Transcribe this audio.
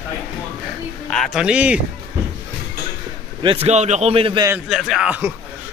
Atony! Let's go, the co-main event. Let's go!